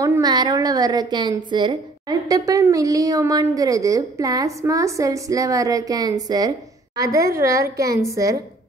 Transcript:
Phone மேரோவில் வர்ற cancer. Multiple மில்லியோமாங்கிறது plasma செல்ஸில் வர்ற cancer. Other rare cancer.